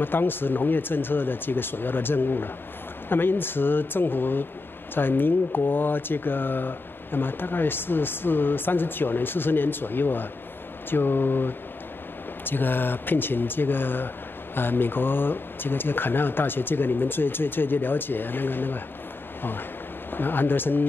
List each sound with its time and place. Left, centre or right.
0.0 s speech: left
20.1 s speech: left